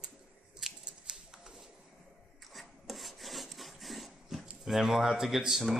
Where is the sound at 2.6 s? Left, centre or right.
Centre.